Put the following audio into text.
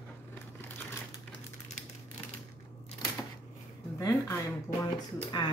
And then I am going to